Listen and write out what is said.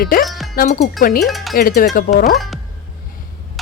நம்ம குக் பண்ணி எடுத்து வைக்க போகிறோம்.